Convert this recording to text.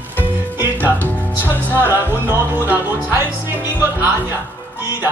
일단 천사라고 너도 나도 잘생긴 건 아니야. 2단.